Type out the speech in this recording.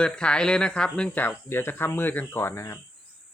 ปิดขายเลยนะครับ เนื่องจากเดี๋ยวจะค่ำมืดกันก่อนนะครับ